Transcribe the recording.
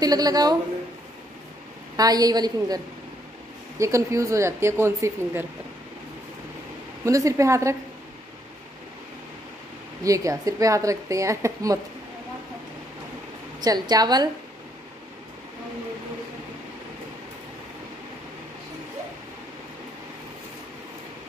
तिलक लगाओ। हाँ यही वाली फिंगर, ये कंफ्यूज हो जाती है कौन सी फिंगर। मुझे सिर पे हाथ रख, ये क्या सिर पे हाथ रखते हैं मत। चल चावल।